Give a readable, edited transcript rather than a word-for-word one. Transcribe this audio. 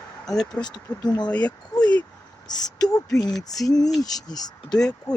Але просто подумала, якої ступені цинічність, до якої.